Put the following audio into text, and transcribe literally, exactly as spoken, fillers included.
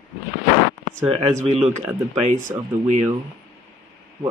So as we look at the base of the wheel, what